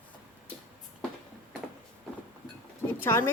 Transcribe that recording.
หยิบช้อนไม่